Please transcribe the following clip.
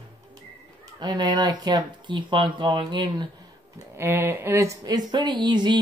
And then I keep on going in, and it's pretty easy.